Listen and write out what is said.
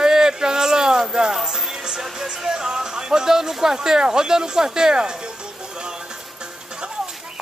Aí, Pernalonga. Rodando no quartel, rodando no quartel.